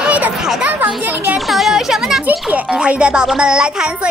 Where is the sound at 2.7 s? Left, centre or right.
Right.